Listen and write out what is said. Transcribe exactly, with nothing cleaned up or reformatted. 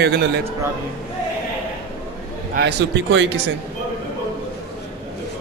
You're gonna let grab you. Alright, so pick who are you kissing?